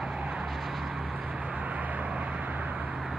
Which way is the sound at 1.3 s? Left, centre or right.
Right.